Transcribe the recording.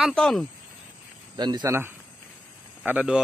Anton. Dan di sana ada dua.